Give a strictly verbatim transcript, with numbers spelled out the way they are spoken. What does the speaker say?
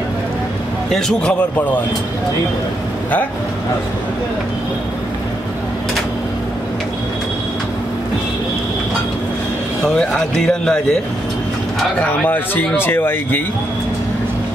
એ શું ખબર પડવાની? હે, હવે આ તિરંગા છે, આમાં સિંગ સેવ આવી ગઈ.